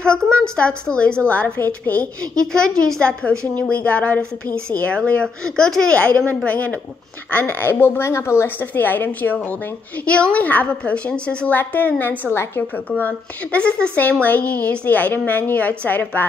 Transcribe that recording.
Pokemon starts to lose a lot of HP, you could use that potion we got out of the PC earlier. Go to the item and bring it, and it will bring up a list of the items you're holding. You only have a potion, so select it and then select your Pokemon. This is the same way you use the item menu outside of battle.